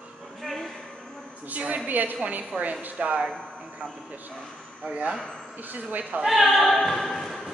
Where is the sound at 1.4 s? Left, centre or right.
Right.